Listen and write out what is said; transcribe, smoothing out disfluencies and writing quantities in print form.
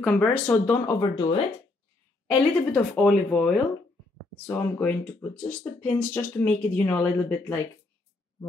Cucumber, so don't overdo it. A little bit of olive oil. So I'm going to put just a pinch just to make it, you know, a little bit like